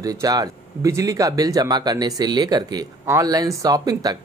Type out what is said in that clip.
Recharge, बिजली का bill जमा करने से लेकर के ऑनलाइन शॉपिंग तक।